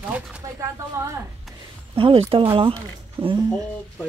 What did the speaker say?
Họ là tao lo. Ừ.